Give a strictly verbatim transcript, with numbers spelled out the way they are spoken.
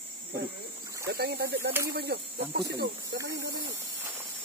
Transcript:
Waduh. Datangin, datangin Bang Jo. Lepas itu. Datangin, datangin.